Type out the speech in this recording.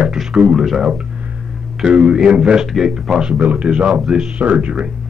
After school is out, to investigate the possibilities of this surgery.